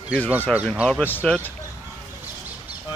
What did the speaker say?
These ones have been harvested.